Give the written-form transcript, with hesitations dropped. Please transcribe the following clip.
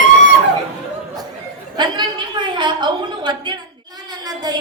ಅಂದ್ರ ನಿಮ್ಮ ಅವನು ಒದ್ದೆ ನನ್ನ. ದೈವ.